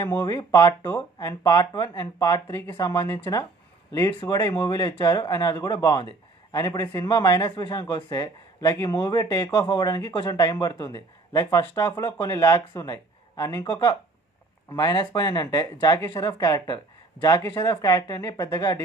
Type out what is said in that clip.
Movie part 2 and part 1 and part 3కి సంబంధించిన leads కూడా ఈ మూవీలో ఇచ్చారు అండ్ అది కూడా బాగుంది. అండ్ ఇప్పుడు ఈ సినిమా మైనస్ విషయానికి వస్తే లైక్ ఈ movie take off అవ్వడానికి కొంచెం టైం పడుతుంది. లైక్ ఫస్ట్ హాఫ్లో కొన్ని ల్యాక్స్ ఉన్నాయి. అండ్ ఇంకొక మైనస్ పాయింట్ ఏంటంటే Jackie Sharaf character. Jackie Sharaf క్యారెక్టర్ని పెద్దగా